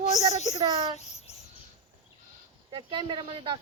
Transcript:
हो जरा तिकडं त्या कॅमेऱ्यामध्ये दाखव.